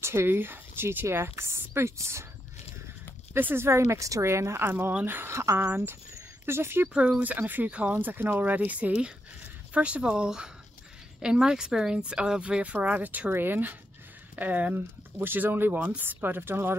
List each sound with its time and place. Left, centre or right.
0.0 s speech: right
3.3 s speech: right
7.2 s a woman's voice: right